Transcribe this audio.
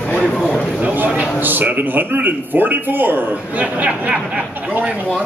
744. Going once.